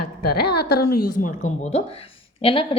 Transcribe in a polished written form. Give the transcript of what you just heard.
ಹಾಕ್ತಾರೆ, ಆ ಥರನೂ ಯೂಸ್ ಮಾಡ್ಕೊಬೋದು. ಎಲ್ಲ ಕಡೆ.